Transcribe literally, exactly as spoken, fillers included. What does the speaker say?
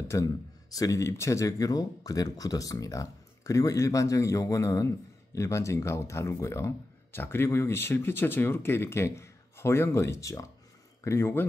어떤 쓰리디 입체적으로 그대로 굳었습니다. 그리고 일반적인 요거는 일반적인 거하고 다르고요. 자, 그리고 여기 실피처 이렇게 이렇게 허연 거 있죠. 그리고 요건